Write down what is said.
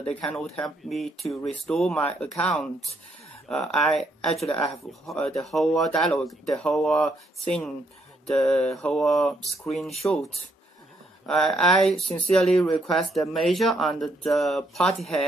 They cannot help me to restore my account. I have the whole dialogue, the whole thing, the whole screenshot. I sincerely request the measure and the party head.